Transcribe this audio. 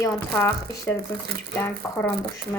Yontaq işlədəcəm çünki bir dənə karandaşımı.